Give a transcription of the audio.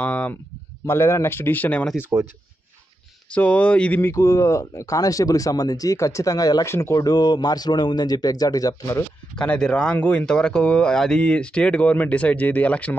మళ్ళీ ఏదైనా next decision ఏమైనా తీసుకోవచ్చు. సో ఇది మీకు కానిస్టేబుల్కి సంబంధించి ఖచ్చితంగా ఎలక్షన్ కోడ్ మార్చిలోనే ఉందని చెప్పి ఎగ్జాక్ట్గా చెప్తున్నారు, కానీ అది రాంగు. ఇంతవరకు అది state government decide చేయదు ఎలక్షన్.